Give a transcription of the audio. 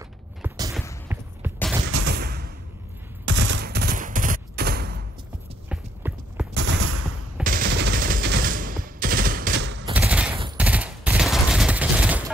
(no speech)